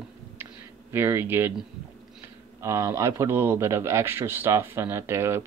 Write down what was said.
Very good. I put a little bit of extra stuff in it though.